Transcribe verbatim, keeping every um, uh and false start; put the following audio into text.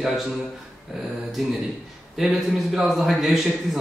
İhtiyacını e, dinledik. Devletimiz biraz daha gevşettiği zaman